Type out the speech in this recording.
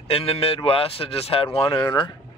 In the Midwest, it just had one owner.